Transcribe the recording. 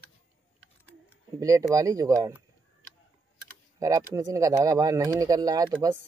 Blade वाली जुगाड़। अगर आपकी मशीन का धागा बाहर नहीं निकल रहा है तो बस।